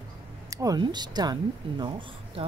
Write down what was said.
Und dann noch da.